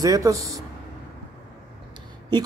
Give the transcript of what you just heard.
E.